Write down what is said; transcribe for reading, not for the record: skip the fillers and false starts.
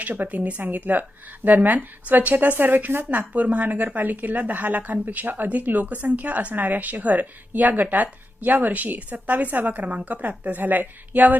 राष्ट्रपतींनी सांगितलं. दरम्यान, स्वच्छता सर्वेक्षणात नागपूर महानगरपालिकेला 10 लाखांपेक्षा अधिक लोकसंख्या असणाऱ्या शहर या गटात यावर्षी 27वा क्रमांक प्राप्त झालाय. यावर्षी.